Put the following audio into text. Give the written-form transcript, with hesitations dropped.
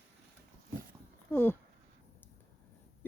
Oh.